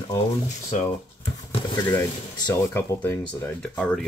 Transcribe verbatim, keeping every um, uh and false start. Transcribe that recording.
Own, so I figured I'd sell a couple things that I already